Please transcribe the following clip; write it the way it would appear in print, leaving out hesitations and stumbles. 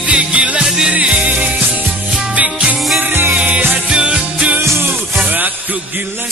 Gila diri, bikin ngeri, aduh, duh, aku gila.